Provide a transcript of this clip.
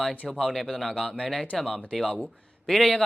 ချိုးဖောက်တဲ့ပြဿနာကမန်ယူနိုက်တက်မှာမသေးပါဘူး။ပြီးတဲ့ရက်က